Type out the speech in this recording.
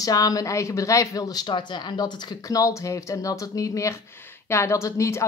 Samen een eigen bedrijf wilden starten. En dat het geknald heeft en dat het niet meer, ja, dat het niet.